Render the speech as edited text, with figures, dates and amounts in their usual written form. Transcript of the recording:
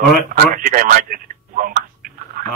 Akashika emergency kugonga.